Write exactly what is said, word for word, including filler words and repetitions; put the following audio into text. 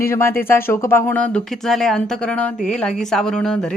निजमातेचा शोक पाहून दुःखित झाले अंतकरण, ते लागी सावरून धरी.